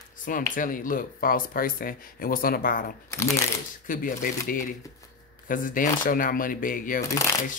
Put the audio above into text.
So I'm telling you, look, false person, and what's on the bottom? Marriage. Could be a baby daddy. Because it's damn sure not Moneybagg Yo. This.